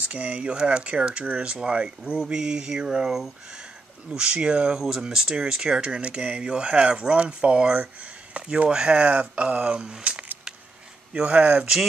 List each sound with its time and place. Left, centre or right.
0.0 s speech: right
4.1 s speech: centre